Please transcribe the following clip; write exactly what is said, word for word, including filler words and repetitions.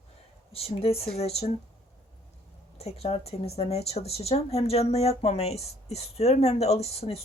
Şimdi sizler için tekrar temizlemeye çalışacağım. Hem canını yakmamayı istiyorum hem de alışsın istiyorum.